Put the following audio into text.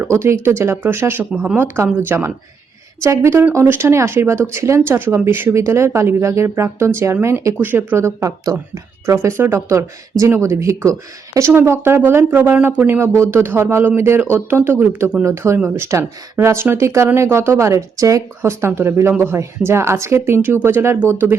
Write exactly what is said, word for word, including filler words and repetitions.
অতিরিক্ত জেলা প্রশাসক মোহাম্মদ কামরুজ্জামান। চেক বিতরণ অনুষ্ঠানে আশীর্বাদক ছিলেন চট্টগ্রাম বিশ্ববিদ্যালয়ের পালি বিভাগের প্রাক্তন চেয়ারম্যান, একুশে পদকপ্রাপ্ত প্রফেসর ডক্টর জিনবোধি ভিক্ষু। এ সময় বক্তারা বলেন, প্রবারণা পূর্ণিমা বৌদ্ধ ধর্মাবলম্বীদের অত্যন্ত গুরুত্বপূর্ণ ধর্মীয় অনুষ্ঠান। রাজনৈতিক কারণে গতবারের চেক হস্তান্তরে বিলম্ব হয়, যা আজকে তিনটি উপজেলার বৌদ্ধ।